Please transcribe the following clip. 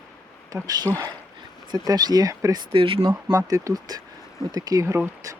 Так що це теж є престижно мати тут отакий грот.